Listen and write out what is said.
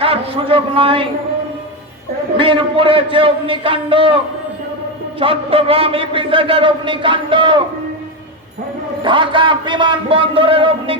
সুযোগ নাই। মিরপুরে যে অগ্নিকাণ্ড, চট্টগ্রাম ইপিজেডের অগ্নিকাণ্ড, ঢাকা বিমানবন্দরের।